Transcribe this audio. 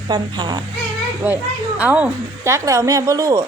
ปั่นผ้า ไว้ เอาจักแล้วแม่บ่รู้